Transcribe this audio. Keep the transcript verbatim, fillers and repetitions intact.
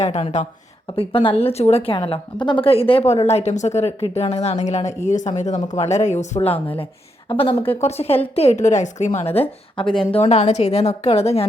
ആയിട്ടാണ് കേട്ടോ. അപ്പോൾ ഇപ്പം നല്ല ചൂടൊക്കെയാണല്ലോ. അപ്പോൾ നമുക്ക് ഇതേപോലുള്ള ഐറ്റംസൊക്കെ കിട്ടുകയാണെന്നാണെങ്കിലാണ് ഈ ഒരു സമയത്ത് നമുക്ക് വളരെ യൂസ്ഫുൾ ആവുന്നത് അല്ലേ. അപ്പോൾ നമുക്ക് കുറച്ച് ഹെൽത്തി ആയിട്ടുള്ളൊരു ഐസ്ക്രീമാണിത്. അപ്പോൾ ഇത് എന്തുകൊണ്ടാണ് ചെയ്തതെന്നൊക്കെ ഉള്ളത് ഞാൻ.